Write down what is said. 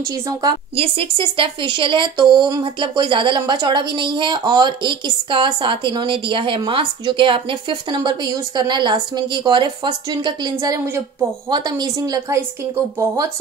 चीज़ों का। ये 6 स्टेप फेशियल है, तो मतलब कोई ज़्यादा लंबा चौड़ा भी नहीं है। और एक इसका साथ इन्होंने दिया है मास्क, जो कि आपने 5th number पे यूज़ करना है। लास्ट में इनकी एक और है। फर्स्ट जो इनका क्लिनजर है मुझे बहुत अमेजिंग लगा, स्किन को बहुत।